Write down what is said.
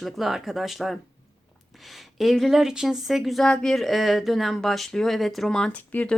Arkadaşlar. Evliler içinse güzel bir dönem başlıyor. Evet, romantik bir dönem.